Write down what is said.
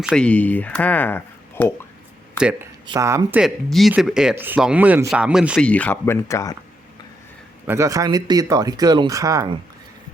4 5 6 7 3 7 21 20,000 34,000ครับ Vanguard แล้วก็ข้างนี้ตีต่อ trigger ลงข้าง